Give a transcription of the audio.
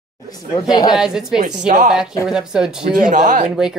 Hey guys, it's Space Taquito back here with episode 2 of the Wind Waker.